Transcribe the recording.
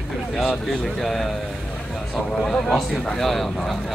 Ja, tuurlijk. Ja. Het zal wel lastige dag worden vandaag.